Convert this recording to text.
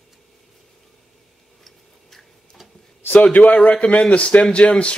So do I recommend the StemGem